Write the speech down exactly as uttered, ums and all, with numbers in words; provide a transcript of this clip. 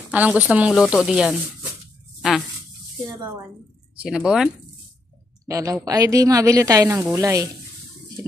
Anong gusto mong luto diyan? Ah, Sinabawan. Sinabawan? Dalaw ko. Ay, di, mabili tayo ng gulay.